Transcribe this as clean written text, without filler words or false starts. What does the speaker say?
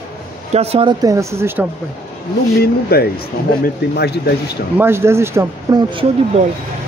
Que a senhora tem nessas estampas, pai? No mínimo 10. Normalmente tem mais de 10 estampas. Mais de 10 estampas. Pronto, show de bola.